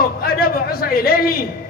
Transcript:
قد بعث إليه.